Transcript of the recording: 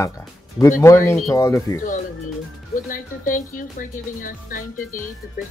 Good morning to all of you. To all of you. Would like to thank you for giving us time today to